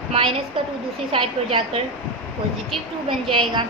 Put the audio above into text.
Minus का 2 दूसरी side पर जाकर पॉजिटिव 2 बन जाएगा।